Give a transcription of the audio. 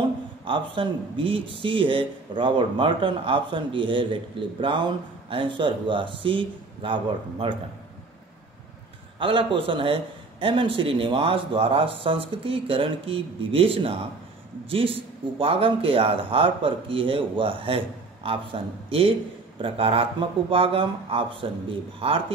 Option B C है Robert Merton, option D है Radcliffe brown. Answer हुआ C Robert Merton. अगला question है, एम.एन. श्रीनिवास द्वारा संस्कृतिकरण की विवेचना जिस उपागम के आधार पर की है वह है? ऑप्शन ए प्रकारात्मक उपागम, ऑप्शन बी भारतीय।